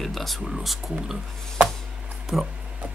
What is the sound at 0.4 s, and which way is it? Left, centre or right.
Speech, centre.